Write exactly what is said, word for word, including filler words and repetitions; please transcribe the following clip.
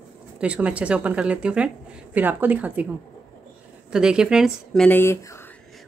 तो इसको मैं अच्छे से ओपन कर लेती हूँ फ्रेंड, फिर आपको दिखाती हूँ। तो देखिए फ्रेंड्स, मैंने ये।